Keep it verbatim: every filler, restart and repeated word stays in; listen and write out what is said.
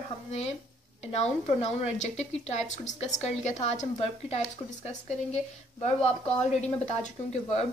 हमने noun, pronoun और adjective की टाइप्स को डिस्कस कर लिया था। आज हम वर्ब की टाइप्स को डिस्कस करेंगे। वर्ब आपको ऑलरेडी मैं बता चुकी हूँ कि वर्ब।